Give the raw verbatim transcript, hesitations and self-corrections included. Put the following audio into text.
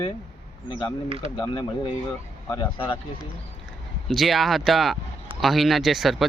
અને ગામની મિલકત ગામને મળી રહી એવી અમારી આશા રાખીએ છીએ. જે આ હતા અહીંના જે સરપંચ.